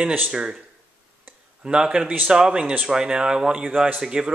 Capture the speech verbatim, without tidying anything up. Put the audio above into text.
Administered. I'm not gonna be solving this right now. I want you guys to give it